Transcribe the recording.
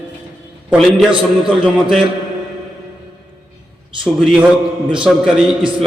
All India Sunnatul জামাতের সুবৃহৎ বেসরকারি ইসলাম।